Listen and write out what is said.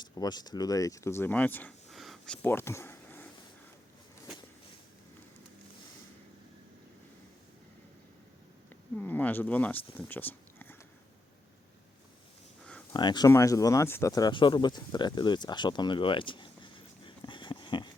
Побачити людей, які тут займаються спортом. Майже 12 тим часом. А якщо майже 12, треба що робити? Треба дивитися, а що там на бюветі.